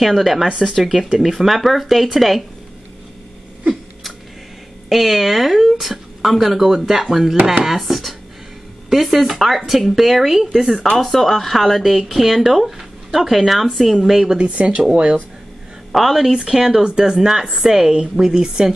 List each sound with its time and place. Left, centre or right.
0.0 s a woman's voice: centre
4.8 s a woman's voice: centre
11.0 s a woman's voice: centre
14.4 s speech: right
14.8 s speech: right
15.9 s a woman's voice: centre
16.3 s speech: centre